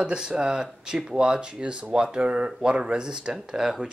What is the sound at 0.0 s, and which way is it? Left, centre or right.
Speech, centre.